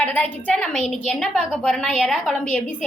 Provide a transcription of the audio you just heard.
அடடா கிச்சன். நம்ம இன்னைக்கு என்ன பார்க்க போறோம்னா, எறா குழம்பு எப்படி.